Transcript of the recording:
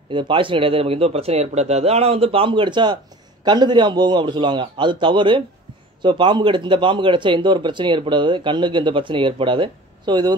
இது பாய்சன் கிடையாது, நமக்கு எந்த ஒரு பிரச்சனையும் ஏற்படுத்தாது. ஆனால் வந்து பாம்பு கடிச்சா கண்ணு தெரியாமல் போகும் அப்படின்னு சொல்லுவாங்க, அது தவறு. ஸோ இந்த பாம்பு கடிச்சா எந்த ஒரு பிரச்சனையும் ஏற்படாது, கண்ணுக்கு எந்த பிரச்சனையும் ஏற்படாது. ஸோ இது.